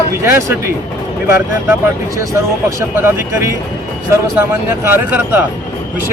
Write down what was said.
विजयासाठी मी भारतीय जनता पार्टीचे सर्व पक्ष पदाधिकारी, सर्वसामान्य कार्यकर्ता, विशेष.